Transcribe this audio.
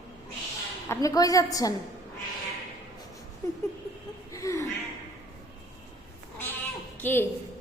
আপনি কই যাচ্ছেন? কি?